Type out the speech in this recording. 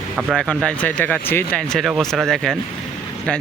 আপনারা এখন ডাইন সাইড দেখাচ্ছি, ডাইন সাইডের অবস্থাটা দেখেন। ডাইন।